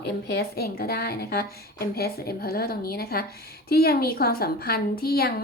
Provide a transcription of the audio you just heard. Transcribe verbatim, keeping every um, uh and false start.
Empress เองก็ได้นะคะ Empress หรือ Emperor ตรงนี้นะคะ ที่ยังมีความสัมพันธ์ที่ยัง